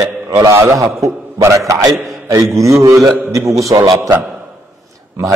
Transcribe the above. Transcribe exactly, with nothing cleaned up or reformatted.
Colaadaha ku barakacay ay guryahooda dib ugu soo laabtaan.